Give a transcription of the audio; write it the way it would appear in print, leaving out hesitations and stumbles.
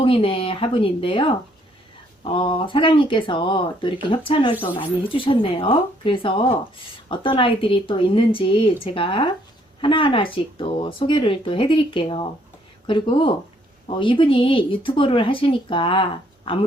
이네 화분인데요. 사장님께서 또 이렇게 협찬을 또 많이 해주셨네요. 그래서 어떤 아이들이 또 있는지 제가 하나하나씩 또 소개를 또 해드릴게요. 그리고 이분이 유튜버를 하시니까.